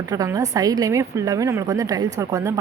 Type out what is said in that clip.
போட்டிருக்காங்க. சைட்லேயுமே ஃபுல்லாகவே நம்மளுக்கு வந்து டைல்ஸ் ஒர்க் வந்து.